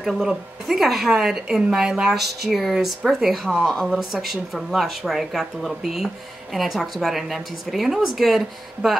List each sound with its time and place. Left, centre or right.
0.0 s a woman's voice: centre
3.5 s speech: centre
3.8 s a woman's voice: centre